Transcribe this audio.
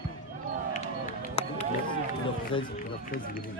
Leur 13, il est bon.